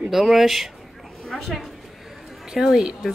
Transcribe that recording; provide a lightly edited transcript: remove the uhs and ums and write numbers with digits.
Don't rush. I'm rushing. Kelly, there's